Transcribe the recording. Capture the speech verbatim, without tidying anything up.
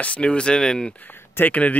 Snoozing and taking it